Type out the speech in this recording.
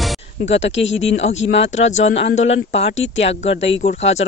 गत केही दिन अघि मात्र जनआन्दोलन पार्टी त्याग गर्दै गोर्खा।